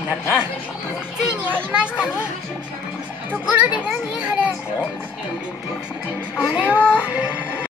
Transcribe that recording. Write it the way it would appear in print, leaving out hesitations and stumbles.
なるな。ついにやりましたね。ところで何あれ。あれは。